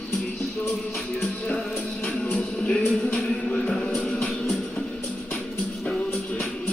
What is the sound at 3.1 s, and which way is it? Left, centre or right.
Music, centre.